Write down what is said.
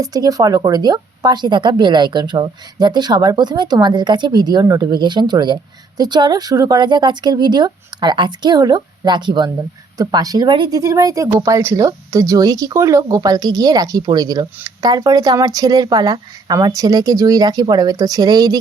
পেজটিকে ফলো করে দিও, পাশে থাকা বেল আইকন সহ, যাতে সবার প্রথমে তোমাদের কাছে ভিডিওর নোটিফিকেশন চলে যায়। তো চলো শুরু করা যাক আজকের ভিডিও। আর আজকে হলো রাখি বন্ধন। তো পাশের বাড়ির দিদির বাড়িতে গোপাল ছিল, তো জয়ী কী করলো, গোপালকে গিয়ে রাখি পরে দিল। তারপরে তো আমার ছেলের পালা, আমার ছেলেকে জয়ী রাখি পরাবে। তো ছেলে এইদিকে।